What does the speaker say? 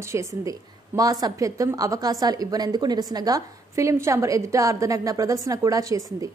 చేసింది. మా సభ్యత్వం అవకాశాలు ఇవ్వనందుకు నిరసనగా ఫిలిం ఛాంబర్ ఎదుట అర్ధనగ్న ప్రదర్శన కూడా చేసింది.